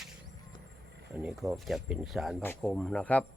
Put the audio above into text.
อันนี้ก็จะเป็นศาลพระพรหมนะครับ